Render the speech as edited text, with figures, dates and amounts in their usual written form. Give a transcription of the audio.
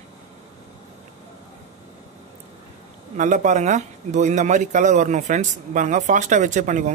நல்லா பாருங்கள், இது இந்த மாதிரி கலர் வரணும் ஃப்ரெண்ட்ஸ். பாருங்கள், ஃபாஸ்ட்டாக வச்சே பண்ணிக்கோங்க.